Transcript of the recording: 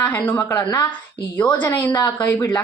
ಹೆಣ್ಣು ಮಕ್ಕಳನ್ನ ಈ ಯೋಜನೆಯಿಂದ ಕೈ ಬಿಡ್ಲಾಕ.